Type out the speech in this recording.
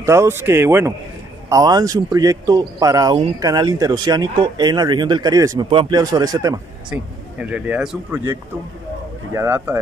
Que bueno, avance un proyecto para un canal interoceánico en la región del Caribe. Si me puede ampliar sobre ese tema. Sí, en realidad es un proyecto que ya data de